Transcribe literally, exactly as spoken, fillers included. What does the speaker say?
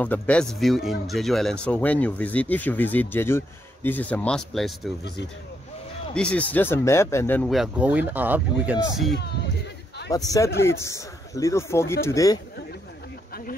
Of the best view in Jeju Island. So when you visit, if you visit Jeju, this is a must place to visit. This is just a map, and then we are going up. We can see, but sadly it's a little foggy today.